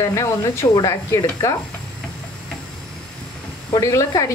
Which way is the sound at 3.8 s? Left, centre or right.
Left.